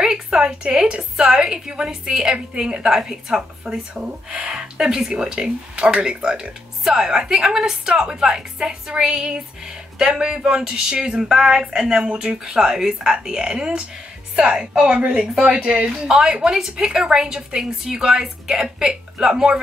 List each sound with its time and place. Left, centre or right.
0.0 s a woman's voice: centre